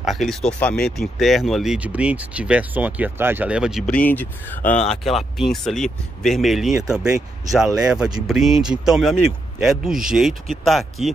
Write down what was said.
Aquele estofamento interno ali de brinde, se tiver som aqui atrás, já leva de brinde. Aquela pinça ali vermelhinha também já leva de brinde. Então, meu amigo, é do jeito que tá aqui.